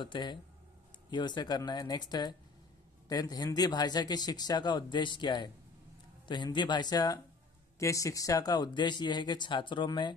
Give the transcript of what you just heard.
होते हैं, ये उसे करना है। नेक्स्ट है 10th, Hindi भाषा की शिक्षा का उद्देश्य क्या है? तो हिंदी भाषा के शिक्षा का उद्देश्य ये है कि छात्रों में।